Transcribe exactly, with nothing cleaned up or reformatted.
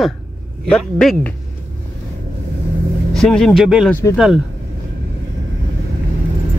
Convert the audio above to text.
But big. Same same Jubail Hospital.